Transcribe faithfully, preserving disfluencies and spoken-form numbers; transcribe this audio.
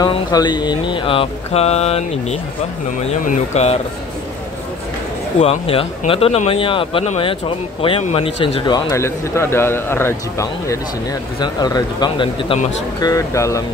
Yang kali ini akan ini apa namanya menukar uang ya, nggak tahu namanya apa namanya, cuma pokoknya money changer doang. Nah, lihat situ ada Al Rajhi Bank ya, di sini ada tulisan Al Rajhi Bank dan kita masuk ke dalam.